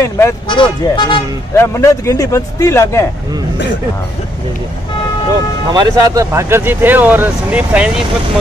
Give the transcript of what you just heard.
Match पूरो जाए मने तो गिंडी बचती लागे। जी। तो हमारे साथ भाकर जी थे और संदीप साईं जी इस वक्त।